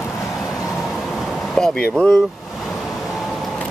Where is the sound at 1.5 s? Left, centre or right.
Centre.